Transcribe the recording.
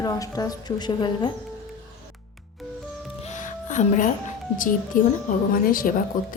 রসটা চুষে ফেলবে। আমরা জিভ দিয়েও না ভগবানের সেবা করতে।